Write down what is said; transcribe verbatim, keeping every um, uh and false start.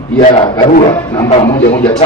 Ya dharura namba moja moja.